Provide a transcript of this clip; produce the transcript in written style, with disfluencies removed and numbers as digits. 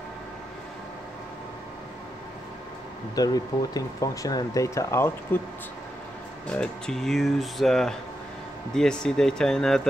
The reporting function and data output to use DSC data in a